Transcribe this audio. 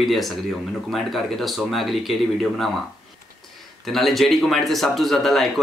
دے سکدے او۔ مینوں کمنٹ کر کے دسو میں اگلی کیہڑی ویڈیو بناواں۔ تے نالے جیہڑی کمنٹ تے سب توں زیادہ لائک